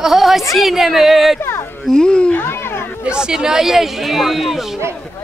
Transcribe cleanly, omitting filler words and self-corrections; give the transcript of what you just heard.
Oh, Cinemet. De Ježiš.